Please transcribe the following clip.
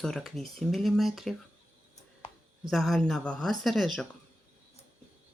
48 мм. Загальна вага сережок.